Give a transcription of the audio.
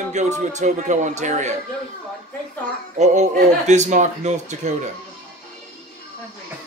Go to Etobicoke, Ontario. Or Bismarck, North Dakota.